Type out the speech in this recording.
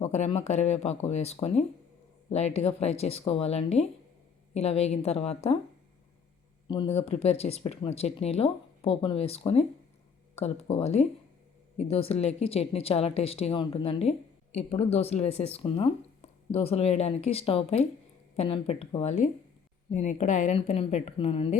ఒక రెమ్మ కరివేపాకు వేసుకొని లైట్గా ఫ్రై చేసుకోవాలండి. ఇలా వేగిన తర్వాత ముందుగా ప్రిపేర్ చేసి పెట్టుకున్న చట్నీలో పోపును వేసుకొని కలుపుకోవాలి. ఈ దోశల్లోకి చట్నీ చాలా టేస్టీగా ఉంటుందండి. ఇప్పుడు దోశలు వేసేసుకుందాం. దోశలు వేయడానికి స్టవ్ పై పెనం పెట్టుకోవాలి. నేను ఇక్కడ ఐరన్ పెనం పెట్టుకున్నానండి.